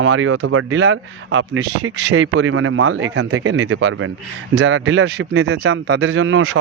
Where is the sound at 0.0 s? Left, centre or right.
Right.